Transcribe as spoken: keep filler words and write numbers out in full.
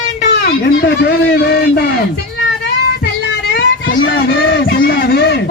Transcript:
வேண்டாம். எந்த போதை வேண்டாம். செல்லாதே, செல்லாதே. செல்லாதே, செல்லாதே.